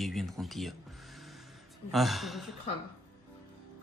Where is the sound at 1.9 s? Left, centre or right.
Centre.